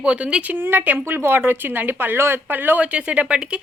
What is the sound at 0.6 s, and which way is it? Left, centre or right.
A woman's voice, right.